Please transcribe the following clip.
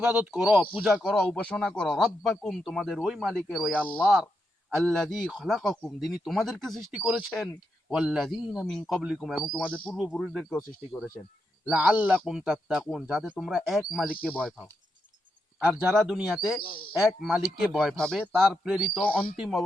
ইবাদত করো, পূজা করো, উপাসনা করো, রব্বাকুম, তোমাদের ওই মালিকের, ওই আল্লাহর, আল্লাযী খালাকাকুম, যিনি তোমাদেরকে সৃষ্টি করেছেন, ওয়াল্লাযীনা মিন ক্বাবলিকুম, এবং তোমাদের পূর্বপুরুষদেরকেও সৃষ্টি করেছেন, লাআল্লাকুম তাত্তাকুন, যাতে তোমরা এক মালিককে ভয় পাও। আর যারা দুনিয়াতে এক মালিককে ভয় পাবে, তার প্রেরিত অন্তিম।